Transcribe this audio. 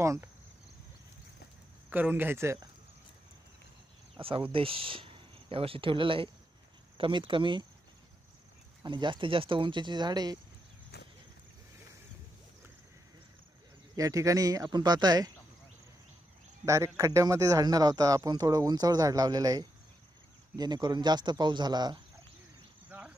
करून घ्यायचं असा उद्देश यावर्षी ठेवलेला आहे. कमीत कमी आणि जास्तीत जास्त उंचीची झाडे या ठिकाणी आपण पाहताय. डायरेक्ट खड्ड्यामध्ये झाड न लावता आपण थोडं उंचावर झाड लावलेलं आहे, जेणेकरून जास्त पाऊस झाला.